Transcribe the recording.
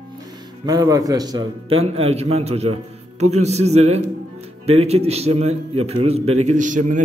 Merhaba arkadaşlar, ben Ercüment Hoca. Bugün sizlere bereket işlemi yapıyoruz. Bereket işlemi.